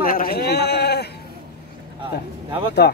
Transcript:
To.